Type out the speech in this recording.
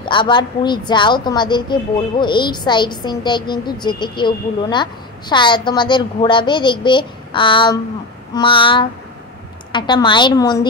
আবার পুরী যাও, তোমাদেরকে বলবো এই সাইট সিনটায় কিন্তু যেতে কেউ ভুলো না। তোমাদের ঘোরাবে, দেখবে মা একটা মায়ের মন্দির।